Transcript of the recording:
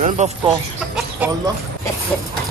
Ano ba to? Polo.